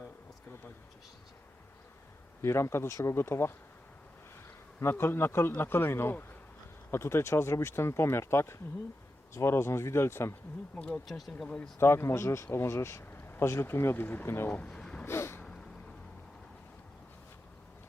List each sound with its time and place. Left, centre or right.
2.4 s speech: left
4.8 s speech: left
10.8 s speech: centre
11.0 s speech: centre
11.8 s speech: left
12.5 s speech: left
14.5 s speech: centre
14.8 s a sound: centre
15.0 s a sound: left